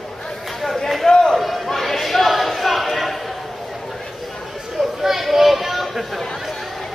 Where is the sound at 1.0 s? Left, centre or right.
Centre.